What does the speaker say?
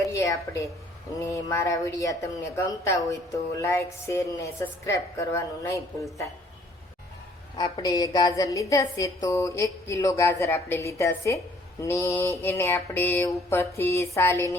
કરીએ આપણે. ને મારા વિડીયા તમને ગમતા હોય તો લાઈક, શેર ને સબસ્ક્રાઈબ કરવાનું નહીં ભૂલતા. આપણે ગાજર લીધા છે, તો 1 કિલો ગાજર આપણે લીધા છે ને એને આપણે ઉપરથી સાલીની.